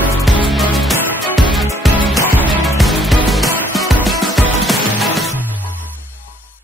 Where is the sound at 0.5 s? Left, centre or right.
Centre.